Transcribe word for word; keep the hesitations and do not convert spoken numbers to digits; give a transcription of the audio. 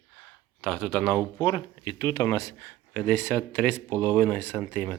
Так, тут на упор, і тут у нас п'ятдесят три з половиною см.